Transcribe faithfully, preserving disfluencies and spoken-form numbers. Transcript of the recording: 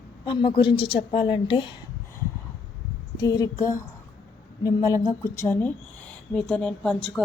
అమ్మ గురించి చెప్పాలంటే తీరిగ్గా నిమ్మలంగా కూర్చొని మీతో నేను పంచుకో.